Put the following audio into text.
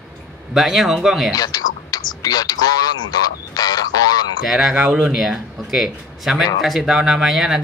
Mbaknya Hongkong ya? Ya di Kowloon toh, daerah Kowloon. Daerah Kowloon ya. Oke, sampean kasih tahu namanya nanti.